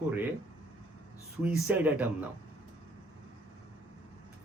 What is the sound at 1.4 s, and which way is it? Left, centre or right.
Speech, centre.